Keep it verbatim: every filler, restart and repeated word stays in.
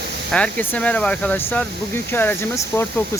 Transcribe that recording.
Herkese merhaba arkadaşlar. Bugünkü aracımız Ford Focus.